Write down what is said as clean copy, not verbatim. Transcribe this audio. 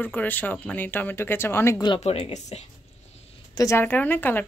করে সব মানে টমেটো কেচাপ অনেকগুলো পড়ে গেছে, তো যার কারণে কালার।